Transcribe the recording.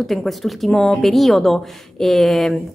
In quest'ultimo periodo.